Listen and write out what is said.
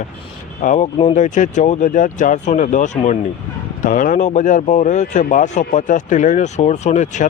આવક નોંધાઈ છે 14,410 મણની. ધાણાનો બજાર ભાવ રહ્યો છે 1250થી લઈને 1600.